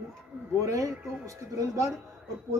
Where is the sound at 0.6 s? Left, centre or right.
Right.